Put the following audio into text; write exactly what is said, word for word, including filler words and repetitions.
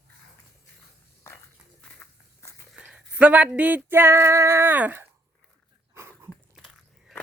สวัสดีจ้า